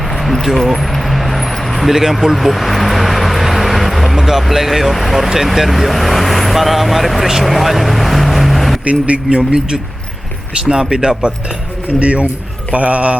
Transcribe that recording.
Medyo bili kayong pulbo pag mag-apply kayo or sa interview para ma-refresh yung mukha nyo. Tindig nyo, medyo snappy dapat. Hindi yung pa.